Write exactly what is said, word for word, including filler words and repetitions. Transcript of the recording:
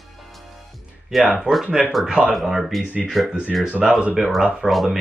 Yeah, unfortunately I forgot it on our B C trip this year, so that was a bit rough for all the